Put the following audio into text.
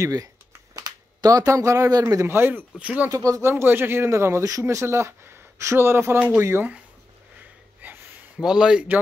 Gibi. Daha tam karar vermedim. Hayır, şuradan topladıklarımı koyacak yerim de kalmadı. Şu mesela şuralara falan koyuyorum. Vallahi can.